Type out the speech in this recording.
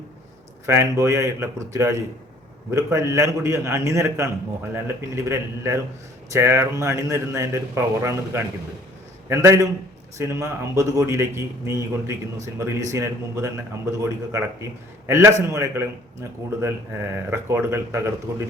Fan boy ആയിട്ടുള്ള പൃഥ്വിരാജ്, ഇവരൊക്കെ എല്ലാവരും കൂടി അണിനിരക്കാണ്. മോഹൻലാലിന്റെ പിന്നിൽ ഇവരെല്ലാവരും ചേർന്ന് അണിനിരുന്നതിന്റെ ഒരു പവറാണ് ഇത് കാണിക്കുന്നത്. എന്തായാലും സിനിമ 50 കോടിയിലേക്ക് നീങ്ങിക്കൊണ്ടിരിക്കുന്നു. സിനിമ റിലീസ് ചെയ്യുന്നതിന് മുമ്പ് തന്നെ 50 കോടിക്ക് കളക്ട് ചെയ്യും. എല്ലാ സിനിമകളെക്കാളും കൂടുതൽ റെക്കോർഡുകൾ തകർത്തുകൊണ്ടിരിക്കുന്നു.